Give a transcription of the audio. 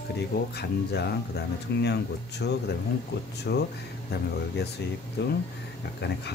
그리고 간장, 그 다음에 청양고추, 그 다음에 홍고추, 그 다음에 월계수잎 등 약간의.